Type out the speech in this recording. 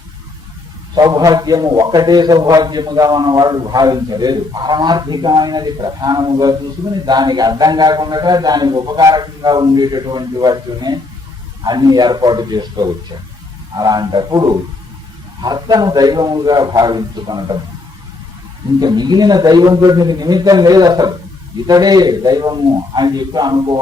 సౌభాగ్యము ఒక్కటే సౌభాగ్యముగా మన వాళ్ళు భావించలేదు. పారమార్థికమైనది ప్రధానముగా చూసుకుని దానికి అడ్డం కాకుండా దానికి ఉపకారకంగా ఉండేటటువంటి వాటిని అన్ని ఏర్పాటు చేస్తూ వచ్చారు. అలాంటప్పుడు భర్తను దైవముగా భావించుకొనటం, ఇంకా మిగిలిన దైవంతో నీకు నిమిత్తం లేదు అసలు, ఇతడే దైవము అని చెప్పి అనుకో.